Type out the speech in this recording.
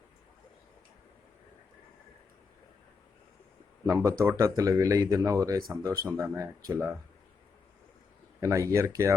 நம்ம தோட்டத்தில் விளையுதுன்னா ஒரே சந்தோஷம் தானே ஆக்சுவலாக. ஏன்னா இயற்கையாக.